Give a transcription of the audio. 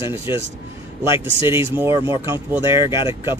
And it's just like the city's more comfortable there. Got a couple.